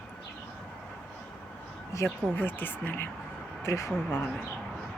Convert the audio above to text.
Яку витиснили, приховали.